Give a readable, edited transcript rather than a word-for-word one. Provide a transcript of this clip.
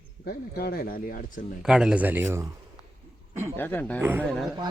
काय नाही, काढायला आली, अडचण नाही. काढायला झाली हो. या घंटायला नाही ना.